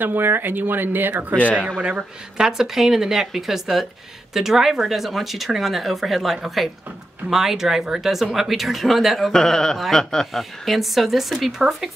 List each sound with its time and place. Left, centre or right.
0.0 s speech: right
1.8 s speech: right; by 9.3 s centre
9.3 s speech: centre